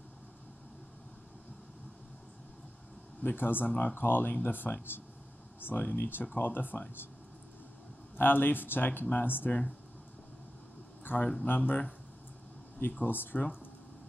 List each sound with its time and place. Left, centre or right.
3.2 s speech: left
3.6 s speech: left
4.0 s speech: left
4.5 s speech: left
8.2 s speech: left
11.1 s speech: left
11.4 s speech: left
13.0 s speech: left